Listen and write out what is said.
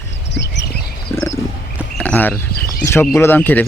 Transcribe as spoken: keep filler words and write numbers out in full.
আর সবগুলো ধান কেটে।